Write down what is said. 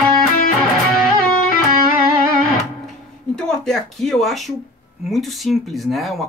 Então até aqui eu acho muito simples, né? Uma